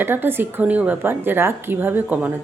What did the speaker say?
এটা একটা শিক্ষণীয় ব্যাপার যে রাগ কীভাবে কমানো।